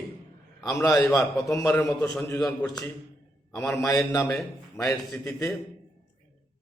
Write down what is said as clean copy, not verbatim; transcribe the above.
আমরা এবার প্রথমবারের মতো সংযোজন করছি আমার মায়ের নামে, মায়ের স্মৃতিতে।